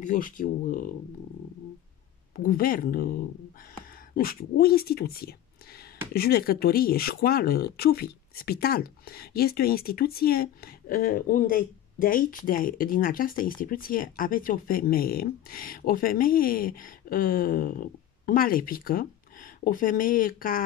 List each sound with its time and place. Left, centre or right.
0.0 s speech: left
2.3 s speech: left